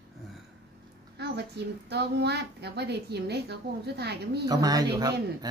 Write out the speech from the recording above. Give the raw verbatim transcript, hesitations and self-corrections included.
เอ้าบ่ทิมตองวัดก็บ่ได้ทิมเด้ก็โค้งสุดท้ายก็มี ก็มาอยู่ครับ ได้เน้น